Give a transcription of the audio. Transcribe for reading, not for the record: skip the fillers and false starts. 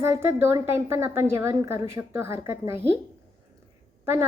झालं तर दोन टाईम पण आपण जेवण करू शकतो, हरकत नाही. पण.